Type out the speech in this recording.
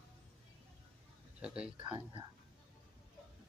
这可以看一下。